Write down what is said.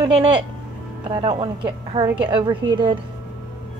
In it, but I don't want to get her to get overheated.